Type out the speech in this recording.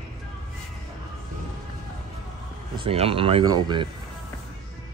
This thing, I'm not even gonna open it.